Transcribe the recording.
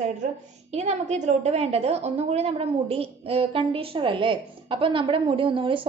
ഇനി നമുക്ക് ഇതിലോട്ട് വേണ്ടത് ഒന്നും കൂടി നമ്മുടെ മുടി കണ്ടീഷണർ അല്ലേ, അപ്പം നമ്മുടെ മുടി ഒന്നും കൂടി.